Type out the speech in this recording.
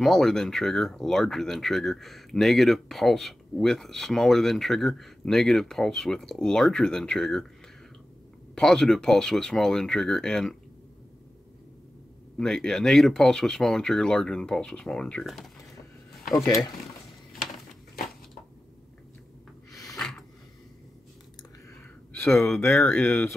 Smaller than trigger, larger than trigger, negative pulse width smaller than trigger, negative pulse width larger than trigger, positive pulse width smaller than trigger, and negative pulse width smaller than trigger, larger than pulse width smaller than trigger. Okay. So there is